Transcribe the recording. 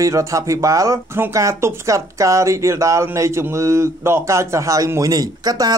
រដ្ឋាភិបាលក្នុងការទប់ស្កាត់ការរីករាលដាលនៃជំងឺដ៏កាចសាហាវមួយនេះ។ កត្តា